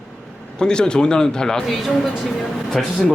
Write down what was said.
컨디션 좋은 날은 잘 나. 이 정도 치면. 잘 치신 거.